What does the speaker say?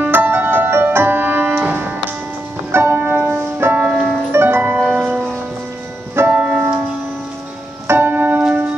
(no speech)